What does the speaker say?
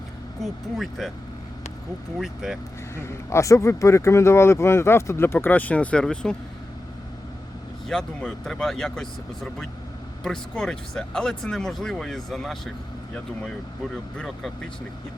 Купуйте. Купуйте. А що б ви порекомендували Планет Авто для покращення сервісу? Я думаю, треба якось зробити, прискорить все, але це неможливо із-за наших, я думаю, бюрократичних і